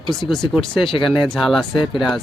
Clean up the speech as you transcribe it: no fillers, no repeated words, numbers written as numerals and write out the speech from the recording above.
কুচি কুচি করছে, সেখানে ঝাল আছে, প্লাস।